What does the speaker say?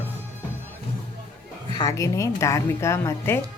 ಹಾಗೆಯೇ ಧಾರ್ಮಿಕ ಮತ್ತು.